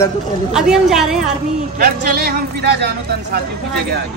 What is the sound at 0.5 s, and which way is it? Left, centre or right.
Speech, centre.